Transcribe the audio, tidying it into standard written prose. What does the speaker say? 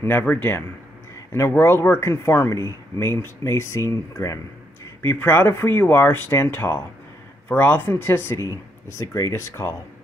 never dim. In a world where conformity may seem grim. Be proud of who you are, stand tall, for authenticity is the greatest call.